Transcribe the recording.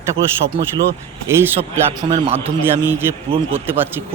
একটা করে স্বপ্ন ছিল, এই সব প্ল্যাটফর্মের মাধ্যম দিয়ে আমি যে পূরণ করতে পারছি।